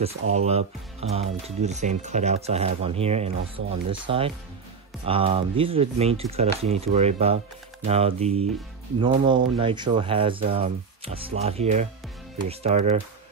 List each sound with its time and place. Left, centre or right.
0.3 s speech: centre